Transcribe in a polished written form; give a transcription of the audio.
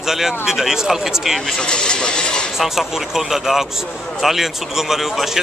ძალიან დიდი და ის ხალხიც კი, ვისაც ასე ვთქვათ, სამსახური ქონდა და აქვს, ძალიან ცუდ მდგომარეობაშია.